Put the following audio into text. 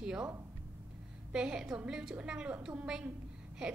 Chiếu. Về hệ thống lưu trữ năng lượng thông minh, hệ.